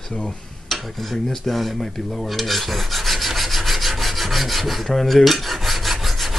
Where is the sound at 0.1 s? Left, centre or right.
Centre.